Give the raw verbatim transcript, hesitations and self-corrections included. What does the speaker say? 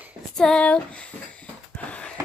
So.